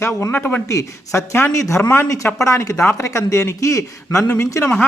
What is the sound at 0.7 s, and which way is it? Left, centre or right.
A man's voice, left.